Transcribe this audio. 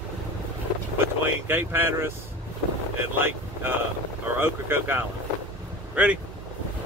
Between Cape Hatteras and Lake or Ocracoke Island. Ready?